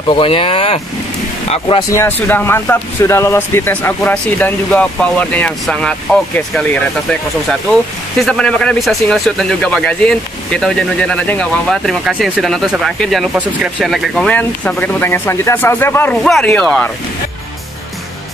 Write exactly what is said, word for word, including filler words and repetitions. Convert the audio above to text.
Pokoknya akurasinya sudah mantap, sudah lolos di tes akurasi dan juga powernya yang sangat oke sekali. Retrosniper nol satu, sistem penembakannya bisa single shoot dan juga magazine. Kita hujan-hujanan aja nggak apa-apa. Terima kasih yang sudah nonton sampai akhir. Jangan lupa subscribe, share, like, dan komen. Sampai ketemu tayangan selanjutnya. Salam Sniper Warrior.